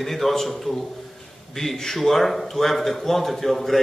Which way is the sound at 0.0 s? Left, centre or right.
Centre.